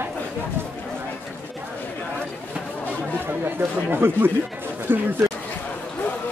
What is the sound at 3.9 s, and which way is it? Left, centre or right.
Speech, right.